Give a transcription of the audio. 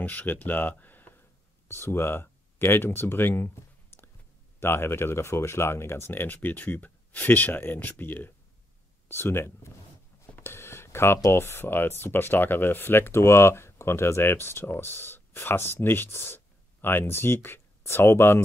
Langschrittler zur Geltung zu bringen. Daher wird ja sogar vorgeschlagen, den ganzen Endspieltyp Fischer-Endspiel zu nennen. Karpov als superstarker Reflektor konnte er selbst aus fast nichts einen Sieg zaubern.